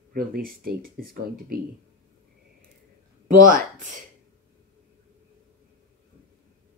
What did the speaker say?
release date is going to be. But